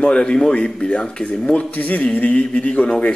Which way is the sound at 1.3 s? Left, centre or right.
Left.